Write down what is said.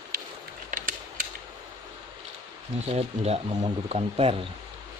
Ini saya tidak memundurkan per.